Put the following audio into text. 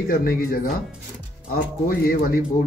करने की जगह आपको ये वाली।